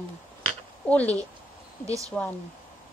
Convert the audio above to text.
Uli. This one.